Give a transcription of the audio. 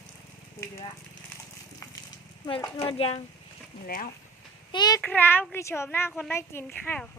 คุยเรือ หมดยัง หมดแล้ว นี่ครับคือโฉมหน้าคนได้กินข้าว